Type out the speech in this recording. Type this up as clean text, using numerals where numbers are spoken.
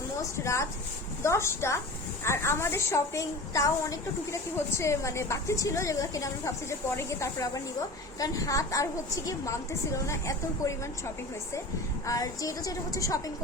Almost রাত 10টা, আর আমাদের শপিং তাও অনেকটা টুকিটাকি হচ্ছে, মানে বাকি ছিল যেগুলো কিনা আমি ভাবছি যে পরে গিয়ে তারপর আবার নিব, কারণ হাত আর হচ্ছে গিয়ে মানতেছিল না, এত পরিমাণ শপিং হয়েছে। আর যেটা যেটা হচ্ছে শপিং।